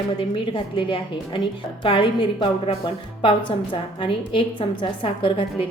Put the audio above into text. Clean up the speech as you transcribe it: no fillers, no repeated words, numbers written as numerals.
मध्ये मीठ घातलेले आहे आणि काळी मिरी पावडर आपण पाव चमचा आणि 1 चमचा साखर घातलेली.